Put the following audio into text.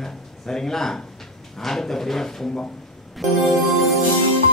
சரிங்களா? அடுத்தபடியாக கும்பம்.